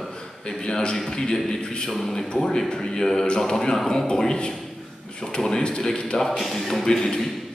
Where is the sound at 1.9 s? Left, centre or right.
Centre.